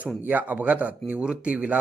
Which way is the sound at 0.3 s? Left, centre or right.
Right.